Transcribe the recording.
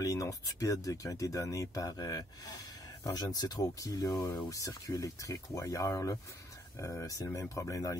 Les noms stupides qui ont été donnés par je ne sais trop qui là, au circuit électrique ou ailleurs, là. C'est le même problème dans les